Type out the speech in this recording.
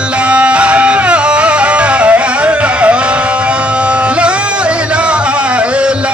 La ilaha.